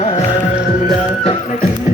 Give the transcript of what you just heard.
చెట్ల.